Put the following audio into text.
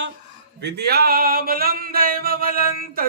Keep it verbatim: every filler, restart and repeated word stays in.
विद्याबलं दैवबलं.